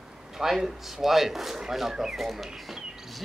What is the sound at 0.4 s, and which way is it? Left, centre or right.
Speech, centre.